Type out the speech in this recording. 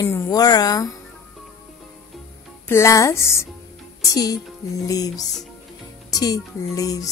And water plus tea leaves. Tea leaves.